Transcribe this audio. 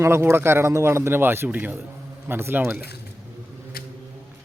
നിങ്ങളെ കൂടെ കരണമെന്ന് പറഞ്ഞതിനെ വാശി പിടിക്കുന്നത് മനസ്സിലാവണില്ല.